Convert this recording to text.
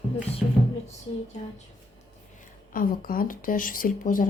Всі люблять, всі їдять. Авокадо теж в Сільпо зараз.